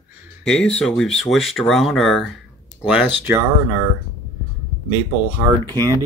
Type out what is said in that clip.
Okay, so we've swished around our glass jar and our maple hard candy.